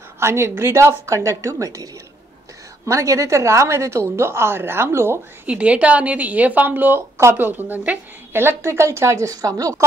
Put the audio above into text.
On a grid of conductive material. మనకి ఏదైతే RAM ఏదైతే ఉందో ఆ ర్యామ్లో ఈ డేటా అనేది ఏ ఫామ్లో కాపీ అవుతుందంటే ఎలక్ట్రికల్ ఛార్జెస్ ఫామ్లో.